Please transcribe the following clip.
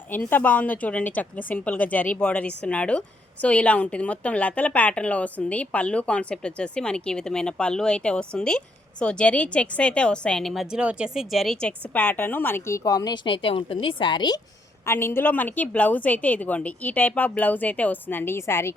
ఎంత బాగుందో చూడండి. చక్కగా సింపుల్గా జరీ బార్డర్ ఇస్తున్నాడు. సో ఇలా ఉంటుంది, మొత్తం లతల ప్యాటర్న్లో వస్తుంది. పళ్ళు కాన్సెప్ట్ వచ్చేసి మనకి ఈ విధమైన పళ్ళు అయితే వస్తుంది. సో జరీ చెక్స్ అయితే వస్తాయండి. మధ్యలో వచ్చేసి జరీ చెక్స్ ప్యాటర్న్ మనకి ఈ కాంబినేషన్ అయితే ఉంటుంది శారీ. అండ్ ఇందులో మనకి బ్లౌజ్ అయితే ఇదిగోండి, ఈ type of blouse అయితే వస్తుందండి ఈ శారీకి.